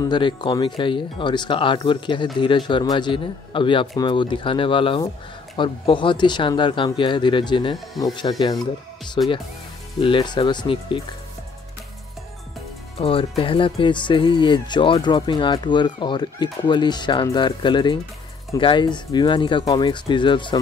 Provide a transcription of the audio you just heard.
सुंदर एक कॉमिक है ये और इसका आर्ट वर्क किया है धीरज वर्मा जी ने। अभी आपको मैं वो दिखाने वाला हूँ और बहुत ही शानदार काम किया है धीरज जी ने मोक्षा के अंदर। So yeah let's have a sneak peek. और पहला पेज से ही ये jaw dropping art work और इक्वली शानदार colouring. Guys, Vimanika comics deserve some।